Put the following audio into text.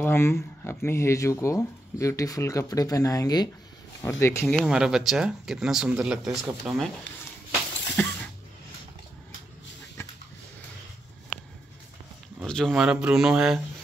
अब हम अपनी हेजू को ब्यूटीफुल कपड़े पहनाएंगे और देखेंगे हमारा बच्चा कितना सुंदर लगता है इस कपड़ों में। और जो हमारा ब्रूनो है।